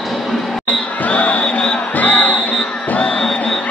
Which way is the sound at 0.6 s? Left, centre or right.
Left.